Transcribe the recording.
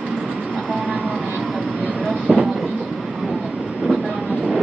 和歌山方面特急黒潮25号和歌山。